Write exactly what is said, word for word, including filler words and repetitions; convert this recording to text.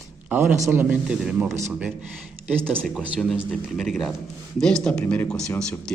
Ahora solamente debemos resolver estas ecuaciones de primer grado. De esta primera ecuación se obtiene